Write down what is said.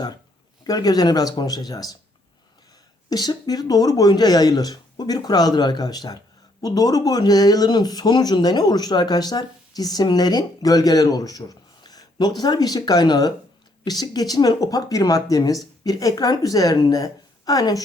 Gölge üzerine biraz konuşacağız. Işık bir doğru boyunca yayılır. Bu bir kuraldır arkadaşlar. Bu doğru boyunca yayılırının sonucunda ne oluşur arkadaşlar? Cisimlerin gölgeleri oluşur. Noktasal bir ışık kaynağı, ışık geçirmeyen opak bir maddemiz bir ekran üzerine aynen.